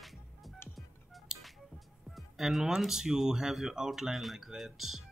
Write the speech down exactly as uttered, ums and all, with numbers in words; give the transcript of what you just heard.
And once you have your outline like that,